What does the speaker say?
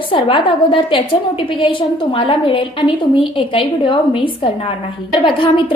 सर्वात अगोदर त्याचं नोटिफिकेशन तुम्हाला मिळेल आणि तुम्ही एकही व्हिडिओ मिस करणार नाही. तर बघा मित्र.